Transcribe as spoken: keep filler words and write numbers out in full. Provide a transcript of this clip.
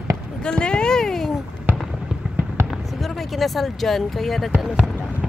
Galing! Siguro may kinasal dyan, kaya nag-ano sila.